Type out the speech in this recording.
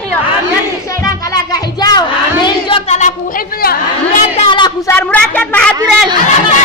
Shaydaanka Allah kaa xijaawo, meel joogta Allah kugu xifdiyo, muraadka Allah ku saar, muraadkaad maxaa tireen?